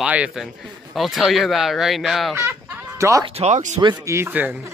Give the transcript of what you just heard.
Leviathan. I'll tell you that right now. Doc Talks with Ethan.